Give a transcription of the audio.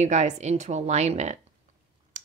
You guys into alignment.